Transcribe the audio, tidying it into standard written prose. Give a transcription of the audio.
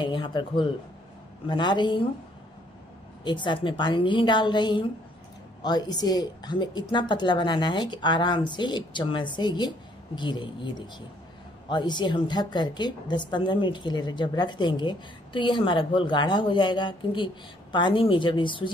यहाँ पर घोल बना रही हूँ, एक साथ में पानी नहीं डाल रही हूँ। और इसे हमें इतना पतला बनाना है कि आराम से एक चम्मच से ये गिरे, ये देखिए। और इसे हम ढक करके 10-15 मिनट के लिए जब रख देंगे तो ये हमारा घोल गाढ़ा हो जाएगा, क्योंकि पानी में जब ये सूजी।